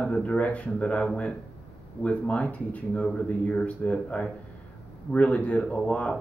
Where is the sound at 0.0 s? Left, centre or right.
Left.